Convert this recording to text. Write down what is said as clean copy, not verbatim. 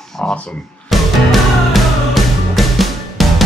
Awesome.